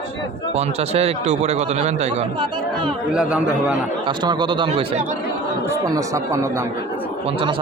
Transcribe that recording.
50-এর একটু উপরে কত নেবেন তাই কোন? ওগুলা দাম তো হবে না। কাস্টমার কত দাম কইছে? 55 56 দাম করতেছে। 55।